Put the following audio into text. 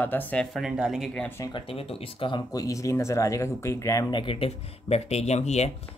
ज़्यादा सेफ्रानिन डालेंगे ग्राम स्टेन करते हुए तो इसका हमको ईजिली नज़र आ जाएगा, क्योंकि gram negative bacterium ही है।